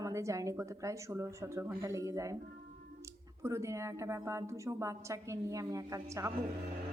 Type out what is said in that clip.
আমাদের জার্নি করতে প্রায় 16-17 ঘন্টা লেগে যায়। পুরো দিনের একটা ব্যাপার, দুটো বাচ্চাকে নিয়ে আমি একা যাবো।